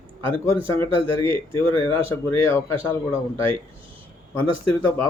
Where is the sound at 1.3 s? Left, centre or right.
Centre.